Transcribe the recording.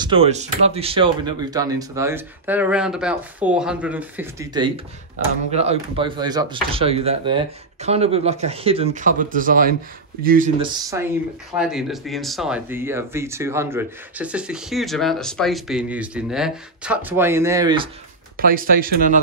Storage, lovely shelving that we've done into those. They're around about 450 deep. I'm going to open both of those up just to show you that there. Kind of with like a hidden cupboard design using the same cladding as the inside, the V200. So it's just a huge amount of space being used in there. Tucked away in there is PlayStation, another.